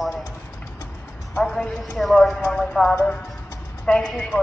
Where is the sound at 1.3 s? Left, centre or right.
Centre.